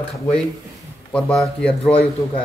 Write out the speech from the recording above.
2011, por ba ki ïa draw ïa utu ka.